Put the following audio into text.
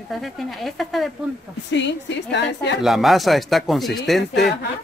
Entonces esta está de punto. Sí, está, es cierto. La masa está consistente. Sí, ajá.